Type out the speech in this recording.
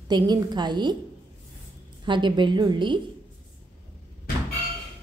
ತೆಂಗಿನಕಾಯಿ, ಹಾಗೆ ಬೆಳ್ಳುಳ್ಳಿ.